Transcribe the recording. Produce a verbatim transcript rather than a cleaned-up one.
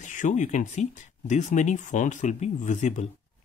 Show, you can see these many fonts will be visible.